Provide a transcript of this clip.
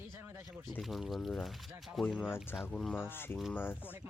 দেখুন বন্ধুরা, কই মাছ, জাগুর মাছ, শিং মাছ।